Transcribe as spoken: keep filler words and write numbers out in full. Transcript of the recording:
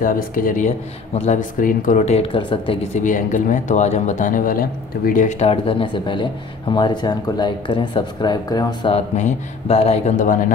आप इसके ज़रिए मतलब स्क्रीन को रोटेट कर सकते हैं किसी भी एंगल में। तो आज हम बताने वाले हैं। तो वीडियो स्टार्ट करने से पहले हमारे चैनल को लाइक करें, सब्सक्राइब करें और साथ में ही बेल आइकन दबाना ना।